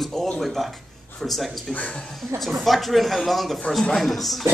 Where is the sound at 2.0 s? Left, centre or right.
Centre.